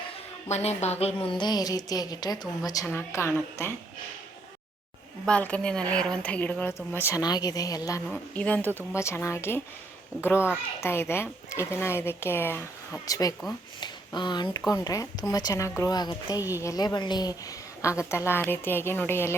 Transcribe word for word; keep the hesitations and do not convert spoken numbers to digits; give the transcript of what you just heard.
ಮನೆ ಬಾಗಿಲ ಮುಂದೆ ಈ ರೀತಿಯಾಗಿಟ್ಟರೆ ತುಂಬ ಚೆನ್ನಾಗಿ ಕಾಣುತ್ತೆ. ಬಾಲ್ಕನಿನಲ್ಲಿ ಇರುವಂಥ ಗಿಡಗಳು ತುಂಬ ಚೆನ್ನಾಗಿದೆ ಎಲ್ಲನೂ. ಇದಂತೂ ತುಂಬ ಚೆನ್ನಾಗಿ ಗ್ರೋ ಆಗ್ತಾ ಇದೆ. ಇದನ್ನು ಇದಕ್ಕೆ ಹಚ್ಚಬೇಕು, ಅಂಟ್ಕೊಂಡ್ರೆ ತುಂಬ ಚೆನ್ನಾಗಿ ಗ್ರೋ ಆಗುತ್ತೆ. ಈ ಎಲೆ ಬಳ್ಳಿ ಆಗುತ್ತಲ್ಲ, ಆ ರೀತಿಯಾಗಿ ನೋಡಿ ಎಲೆ.